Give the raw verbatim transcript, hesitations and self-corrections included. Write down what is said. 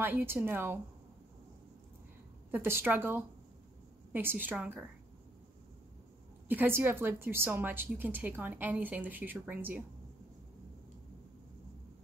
Want you to know that the struggle makes you stronger. Because you have lived through so much, you can take on anything the future brings you.